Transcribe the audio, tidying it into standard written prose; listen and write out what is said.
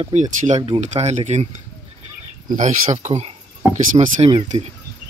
कोई अच्छी लाइफ ढूंढता है, लेकिन लाइफ सबको किस्मत से ही मिलती है।